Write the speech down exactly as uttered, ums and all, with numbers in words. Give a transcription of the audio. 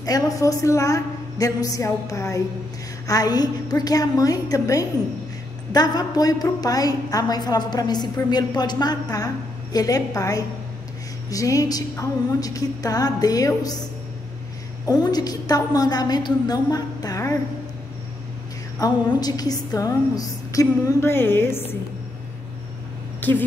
Ela fosse lá denunciar o pai. Aí, porque a mãe também dava apoio pro pai. A mãe falava para mim assim, por mim ele pode matar, ele é pai. Gente, aonde que tá Deus? Onde que tá o mandamento não matar? Aonde que estamos? Que mundo é esse? Que